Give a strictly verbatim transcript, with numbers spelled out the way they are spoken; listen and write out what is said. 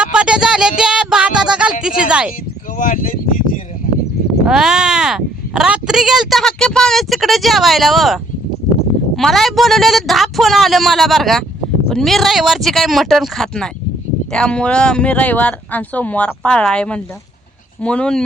चपात्या झाल्या त्या, भात आता घालतीशी जाय. इतकं वाढलंय ती जिरणा. हा, रात्री गेलत हक्के पाहुणे तिकडे जेवायला व. मलाही बोलवलेलं, दहा फोन आले मला बरं का, पण मी रविवारची काही मटण खात नाही, त्यामुळं मी रविवार आणि सोमवार पाळला आहे म्हणलं म्हणून.